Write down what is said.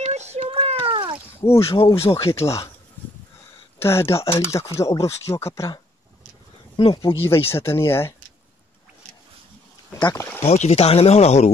Už ho chytla. Teda Eli, takovýhle obrovskýho kapra. No podívej se, ten je. Tak pojď, vytáhneme ho nahoru.